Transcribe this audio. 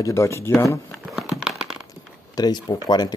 Red Dot Diana, 3 por 40.